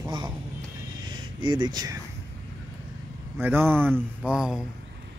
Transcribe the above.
वाह, ये देखिए मैदान, वाह।